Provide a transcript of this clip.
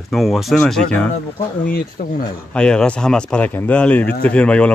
Novvosi mana shu ekan. Buqa 17 ta xonasi. Agar rosa hammasi parakanda, haligi bitta fermaga.